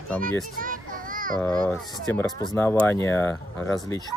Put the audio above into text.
Там есть система распознавания различных.